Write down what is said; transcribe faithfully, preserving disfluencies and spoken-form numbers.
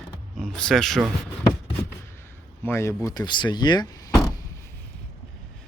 Все, що має бути, все є.